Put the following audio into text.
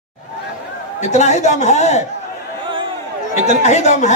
इतना ही दम है, इतना ही दम है।